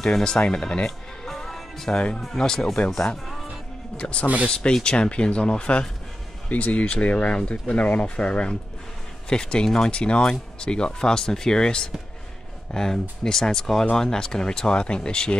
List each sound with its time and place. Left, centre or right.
0.0 s speech: centre
0.8 s music: centre
2.0 s speech: left
2.2 s speech: centre
3.9 s speech: left